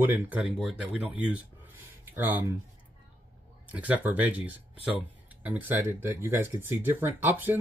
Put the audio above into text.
Wooden cutting board that we don't use except for veggies. So I'm excited that you guys can see different options.